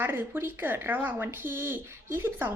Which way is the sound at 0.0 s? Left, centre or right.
Right.